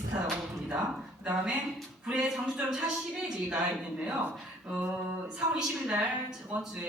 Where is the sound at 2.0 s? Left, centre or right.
Centre.